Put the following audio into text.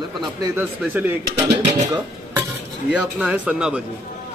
पण अपने इधर स्पेशली एक ही है का, ये अपना है सन्ना भजी।